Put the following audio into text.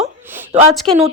তো আজকে।